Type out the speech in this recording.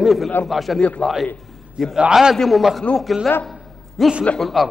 في الأرض عشان يطلع إيه؟ يبقى عادم مخلوق الله يصلح الأرض.